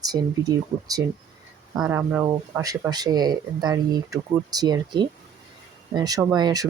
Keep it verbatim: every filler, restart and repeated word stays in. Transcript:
Video করছেন, আর আমরাও আশেপাশে দাঁড়িয়ে একটু করছি আর কি। সবাই আসলে।